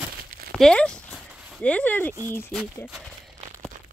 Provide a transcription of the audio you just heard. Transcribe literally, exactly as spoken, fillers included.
This, this is easy to.